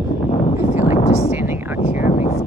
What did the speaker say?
I feel like just standing out here makes